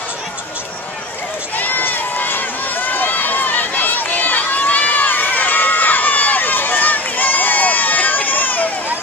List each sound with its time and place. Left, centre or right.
1.6 s run: left